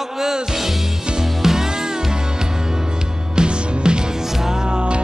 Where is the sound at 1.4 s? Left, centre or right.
Centre.